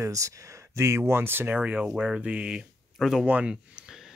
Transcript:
Is the one scenario where the one